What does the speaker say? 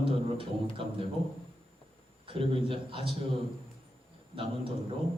돈으로 병원값 내고 그리고 이제 아주 남은 돈으로.